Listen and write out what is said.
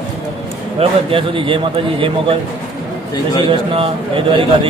બરાબર, ત્યાં સુધી જય માતાજી, જય મોગલ, જય શ્રી કૃષ્ણ, જય દ્વારિકાધીશ.